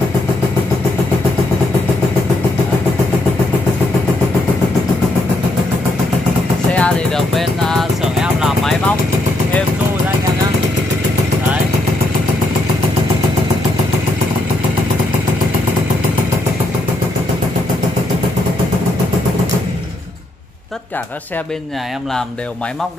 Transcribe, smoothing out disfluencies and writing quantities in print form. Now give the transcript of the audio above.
Xe thì được bên xưởng em làm máy móc êm ru ra anh em nhé. Đấy. Tất cả các xe bên nhà em làm đều máy móc.